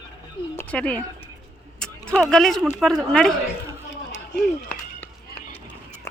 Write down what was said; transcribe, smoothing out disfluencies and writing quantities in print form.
ಸರಿ, ಥೋ, ಗಲೀಜು ಮುಟ್ಬಾರ್ದು, ನಡಿ.